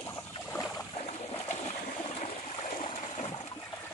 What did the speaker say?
(no speech)